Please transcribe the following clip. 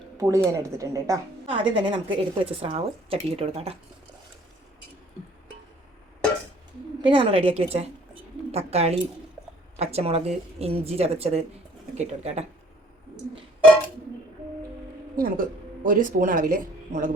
പുളി ഞാൻ എടുത്തിട്ടുണ്ട് കേട്ടോ. ആദ്യം തന്നെ നമുക്ക് എടുത്ത് വെച്ച സ്രാവ് ചട്ടിയിലിട്ട് കൊടുക്കാം കേട്ടോ. പിന്നെ നമ്മൾ റെഡിയാക്കി വെച്ച തക്കാളി, പച്ചമുളക്, ഇഞ്ചി ചതച്ചത് ഒക്കെ ഇട്ട് കൊടുക്കാം കേട്ടോ. ഇനി നമുക്ക് ഒരു സ്പൂൺ അളവിൽ മുളക്.